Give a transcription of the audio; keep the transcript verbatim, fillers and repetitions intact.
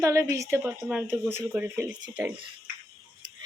তাহলে ভিজতে পারতাম, আমি তো গোসল করে ফেলেছি তাই।